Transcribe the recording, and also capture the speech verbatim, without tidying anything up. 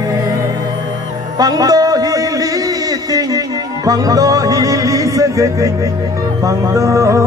Bang do hili ting, bang do hili sagating, bang do.